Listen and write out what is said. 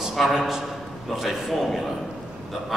Transparent, not a formula that.